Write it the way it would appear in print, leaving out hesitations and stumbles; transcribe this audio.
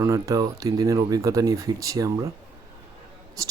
একটা 3 দিনের অভিজ্ঞতা নিয়ে ফিরছি আমরা।